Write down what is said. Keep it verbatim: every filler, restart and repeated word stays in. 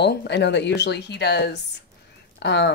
I know that usually he does um,